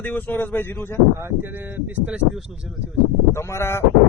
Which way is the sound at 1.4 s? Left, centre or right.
Right.